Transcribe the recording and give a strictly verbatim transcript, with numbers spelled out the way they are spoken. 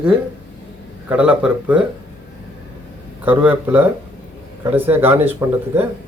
கடலைப்பருப்பு, கருவேப்பிலை, கடைசியாக கார்னிஷ் பண்ணுறதுக்கு.